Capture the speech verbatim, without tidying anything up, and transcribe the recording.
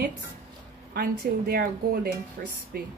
Until they are golden crispy.